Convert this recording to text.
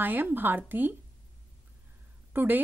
I am Bharti. Today